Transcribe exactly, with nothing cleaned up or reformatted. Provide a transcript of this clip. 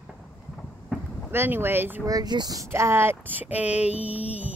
But anyways, we're just at a.